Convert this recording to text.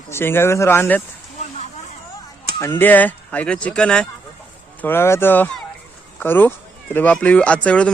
शेंगा वगैरे सर्व आणल्यात, अंडी आहे, हा इकडे चिकन आहे. थोड्या वेळात करू. तर आपली आजचा व्हिडिओ.